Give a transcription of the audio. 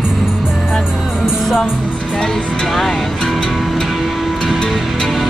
And some That is nice.